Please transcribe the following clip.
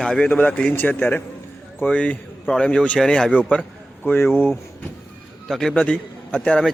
Highway તો બધા clean છે અત્યારે, કોઈ પ્રોબ્લેમ જેવું છે નહીં. હાઈવે ઉપર કોઈ એવું તકલીફ નથી અત્યારે. અમે.